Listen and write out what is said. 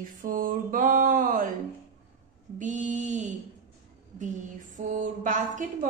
For ball. B. B for basketball.